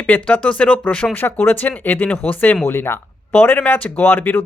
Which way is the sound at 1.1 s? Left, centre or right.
Left.